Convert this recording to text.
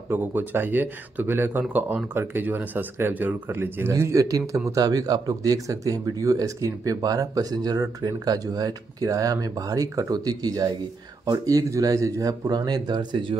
लोगों को चाहिए तो बेल आइकन को ऑन करके जो है ना सब्सक्राइब जरूर कर लीजिएगा। न्यूज़ 18 के मुताबिक आप लोग देख सकते हैं वीडियो स्क्रीन पे 12 पैसेंजर ट्रेन का जो है किराया में भारी कटौती की जाएगी और 1 जुलाई से जो है पुराने दर से जो।